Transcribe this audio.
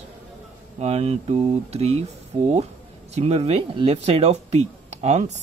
1, 2, 3, 4. Similar way, left side of P on.